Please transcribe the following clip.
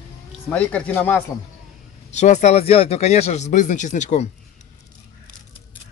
Смотри, картина маслом. Что осталось сделать? Ну, конечно же, сбрызнуть чесночком.